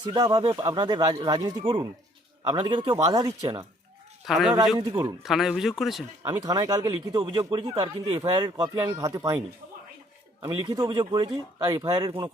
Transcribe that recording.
সিধাভাবে আপনাদের রাজনীতি করুন, আপনাদেরকে তো কেউ বাধা দিচ্ছে না। আপনারা থানায় অভিযোগ রাজনীতি করুন। থানায় অভিযোগ করেছেন? আমি থানায় কালকে লিখিত অভিযোগ করেছি, তার কিন্তু এফআইআর এর কপি আমি হাতে পাইনি। আমি লিখিত অভিযোগ করেছি, তার এফআইআর এর কোনো।